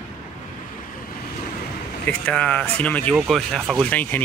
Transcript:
Esta, si no me equivoco, es la Facultad de Ingeniería.